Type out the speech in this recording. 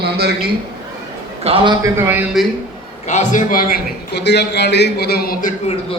అందరికీ కాలాతీతం అయింది. కాసేపు ఆగండి, కొద్దిగా ఖాళీ, కొద్దిగా ముద్ద ఎక్కువ పెడుతూ.